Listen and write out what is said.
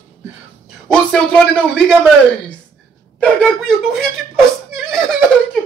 O seu drone não liga mais. Pega a aguinha do vidro e passa nele.